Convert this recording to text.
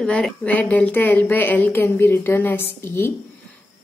Where delta L by L can be written as E.